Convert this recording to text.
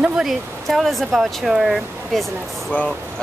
Nobori, tell us about your business. Well,